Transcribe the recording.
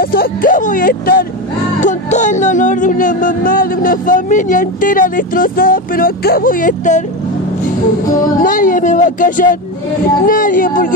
Acá voy a estar con todo el dolor de una mamá, de una familia entera destrozada, pero acá voy a estar. Nadie me va a callar, nadie, porque